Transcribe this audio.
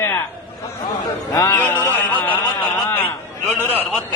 750, 60, 65, 760.